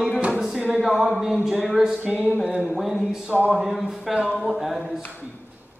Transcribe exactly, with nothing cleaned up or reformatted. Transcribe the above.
Leaders of the synagogue named Jairus came, and when he saw him, fell at his feet.